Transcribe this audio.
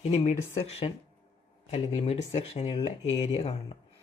ഇനി mid section അല്ലെങ്കിൽ mid സെക്ഷനിലുള്ള area കാണണം.